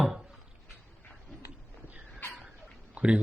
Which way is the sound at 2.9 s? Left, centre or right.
Right.